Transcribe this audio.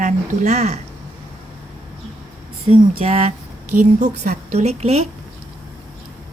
รันตูล่า ซึ่งจะกินพวกสัตว์ตัวเล็กๆ